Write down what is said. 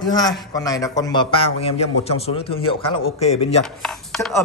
Thứ hai, con này là con Mpow anh em nhé, một trong số những thương hiệu khá là ok ở bên Nhật. Chất âm.